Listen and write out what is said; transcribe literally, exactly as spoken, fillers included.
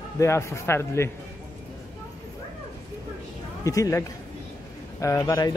Det er forferdelig. I tillegg uh, var jeg.